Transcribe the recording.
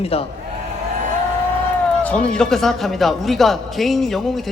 저는 이렇게 생각합니다. 우리가 개인이 영웅이